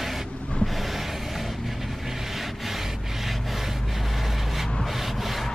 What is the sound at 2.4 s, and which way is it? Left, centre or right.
Rub, centre.